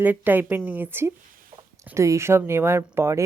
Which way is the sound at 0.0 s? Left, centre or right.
Right.